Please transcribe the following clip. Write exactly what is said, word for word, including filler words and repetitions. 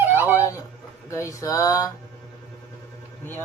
Awa guys ha. Ni.